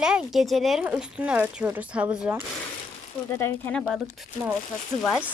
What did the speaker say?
Geceleri üstünü örtüyoruz havuzu. Burada da bir tane balık tutma oltası var.